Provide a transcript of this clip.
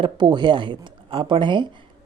पोहे आहेत. आपण हे.